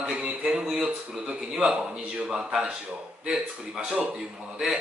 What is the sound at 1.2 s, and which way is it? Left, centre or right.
Speech, centre.